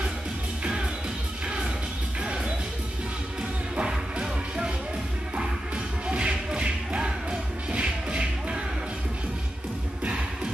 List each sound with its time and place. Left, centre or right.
2.2 s music: right
3.7 s music: centre
6.0 s music: right